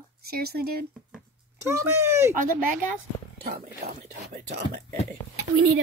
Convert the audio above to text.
Seriously, dude? Tommy! Are there bad guys? Tommy, Tommy, Tommy, Tommy. We need a